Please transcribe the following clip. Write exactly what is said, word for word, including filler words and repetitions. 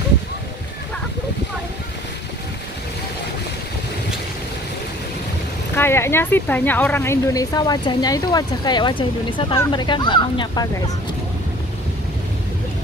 Kayaknya sih banyak orang Indonesia, wajahnya itu wajah kayak wajah Indonesia, tapi mereka nggak mau nyapa guys.